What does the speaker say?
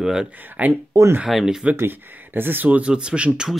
Gehört. Ein unheimlich, wirklich, das ist so zwischen Two